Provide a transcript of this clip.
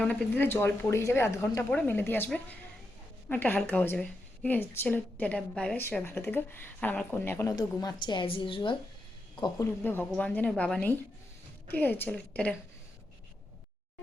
পেতে দিলে জল পড়েই যাবে, আধ ঘন্টা পরে মেলে দিয়ে আসবে, একটা হালকা হয়ে যাবে। ঠিক আছে, চলো tata, bye bye, সবাই ভালো থেকো। আর আমার কন্যা এখনও তো ঘুমাচ্ছে অ্যাজ ইউজুয়াল, কখন উঠবে ভগবান জানে, বাবা নেই। ঠিক আছে, চলো টাটা।